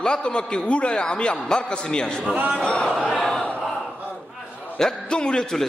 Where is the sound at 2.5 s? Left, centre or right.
Left.